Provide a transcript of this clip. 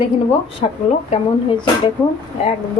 দেখে নেবো শাকগুলো কেমন হয়েছে। দেখুন একদম।